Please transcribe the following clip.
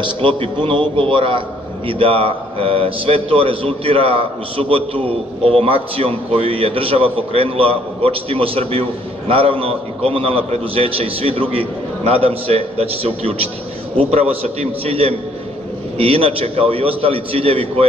Sklopi puno ugovora i da sve to rezultira u subotu ovom akcijom koju je država pokrenula Očistimo Srbiju, naravno i komunalna preduzeća i svi drugi, nadam se da će se uključiti. Upravo sa tim ciljem i inače kao i ostali ciljevi koje